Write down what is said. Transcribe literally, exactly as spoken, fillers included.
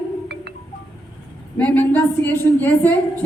మేము ఇన్వెస్టిగేషన్ చేసే.